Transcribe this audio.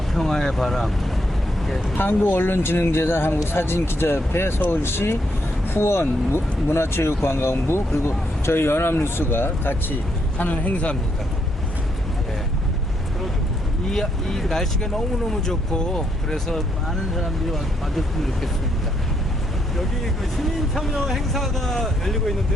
평화의 바람. 한국언론진흥재단, 한국사진기자협회, 서울시 후원, 문화체육관광부, 그리고 저희 연합뉴스가 같이 하는 행사입니다. 예. 이 날씨가 너무너무 좋고 그래서 많은 사람들이 와줬으면 좋겠습니다. 여기 그 시민 참여 행사가 열리고 있는데요.